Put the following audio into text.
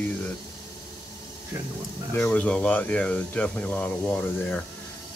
That Genuine mess. There was a lot, yeah, there's definitely a lot of water there.